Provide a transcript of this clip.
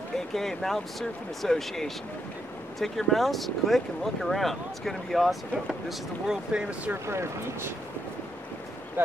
aka Malibu Surfing Association. Take your mouse, click, and look around. It's gonna be awesome. This is the world famous Surfrider Beach.